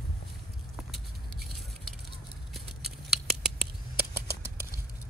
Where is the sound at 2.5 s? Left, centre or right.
Centre.